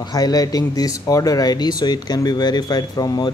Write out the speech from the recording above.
Highlighting this order ID so it can be verified from